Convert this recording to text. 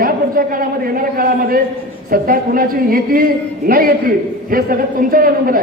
या पुढच्या काळामध्ये, येणाऱ्या काळामध्ये सत्ता कुणाची येते नाही येते हे सगळं तुमच्यावर अवलंबून आहे.